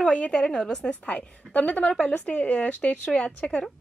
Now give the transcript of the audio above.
હોઈએ ત્યારે નર્વસનેસ થાય. તમને તમારો પહેલો સ્ટેજ શો યાદ છે ખરો?